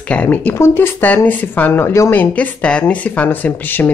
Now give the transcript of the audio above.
Schemi. I punti esterni si fanno, gli aumenti esterni si fanno semplicemente.